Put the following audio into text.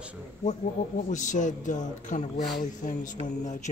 What was said kind of rally things when